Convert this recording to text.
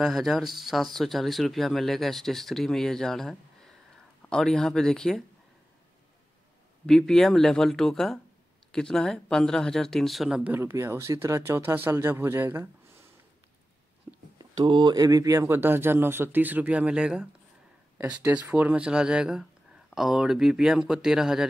11,740 रुपया मिलेगा, स्टेज 3 में ये जा रहा है। और यहाँ पे देखिए BPM level 2 का कितना है, 15,390 रुपया। उसी तरह चौथा साल जब हो जाएगा तो ABPM को 10,930 रुपया मिलेगा, स्टेज 4 में चला जाएगा। और BPM को 13,000।